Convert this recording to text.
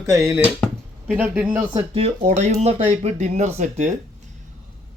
കയ്യിൽ. പിന്നെ dinner set, ഉടയുന്ന type dinner set.